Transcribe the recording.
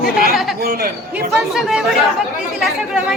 ही पण सगळे व्हिडिओ बघते, तिला सगळं.